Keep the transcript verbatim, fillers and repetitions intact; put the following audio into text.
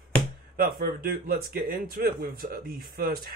Without further ado, let's get into it with the first.